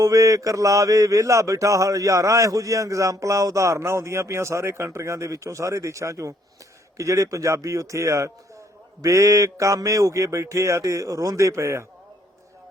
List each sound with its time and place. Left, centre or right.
0.0 s mantra: right